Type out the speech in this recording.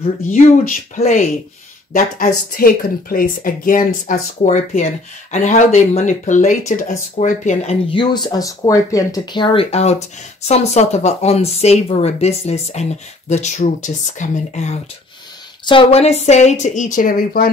Huge play that has taken place against a scorpion and how they manipulated a scorpion and used a scorpion to carry out some sort of an unsavory business, and the truth is coming out. So I want to say to each and every one,